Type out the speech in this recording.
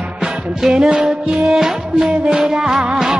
Aunque no quiera me verás.